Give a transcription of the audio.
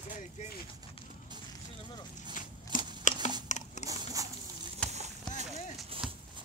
Jamie. In the middle.